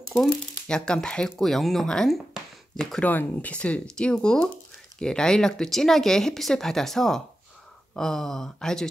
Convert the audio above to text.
조금 약간 밝고 영롱한 이제 그런 빛을 띄우고, 라일락도 진하게 햇빛을 받아서 아주.